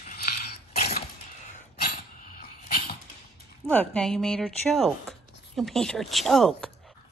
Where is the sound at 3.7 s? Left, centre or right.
Centre.